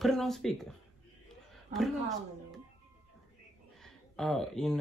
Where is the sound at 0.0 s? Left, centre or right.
Centre.